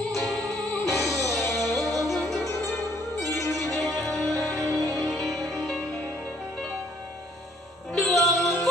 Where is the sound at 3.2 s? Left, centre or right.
Left.